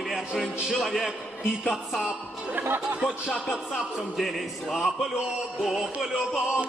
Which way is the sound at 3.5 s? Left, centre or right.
Centre.